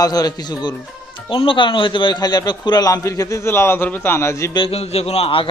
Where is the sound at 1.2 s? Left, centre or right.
Left.